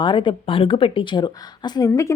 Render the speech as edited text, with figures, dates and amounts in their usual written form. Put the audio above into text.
అయితే పరుగు పెట్టించారు. అసలు ఎందుకు?